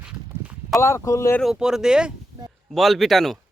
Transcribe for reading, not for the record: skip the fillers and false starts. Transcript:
কলার খোলের উপর দিয়ে বল পিটানো।